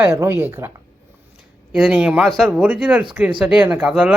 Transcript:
ரூபா கேட்குறான். இதை நீங்கள் மாஸ்டர் ஒரிஜினல் ஸ்க்ரீன்ஷாட்டே எனக்கு அதெல்லாம்.